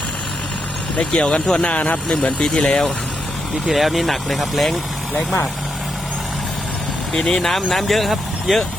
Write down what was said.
ได้เกี่ยวกันทั่วหน้านะครับ ไม่เหมือนปีที่แล้ว ปีที่แล้วนี่หนักเลยครับแรงแรงมาก ปีนี้น้ำเยอะครับ เยอะ